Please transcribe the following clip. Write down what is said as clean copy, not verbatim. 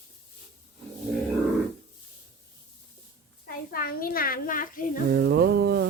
ใส่ฟางนี่นานมากเลยเนาะ เออ